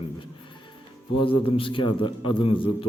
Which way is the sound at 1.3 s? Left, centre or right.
Left.